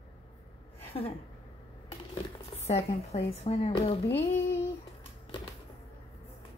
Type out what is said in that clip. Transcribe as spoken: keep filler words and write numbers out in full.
Second place winner will be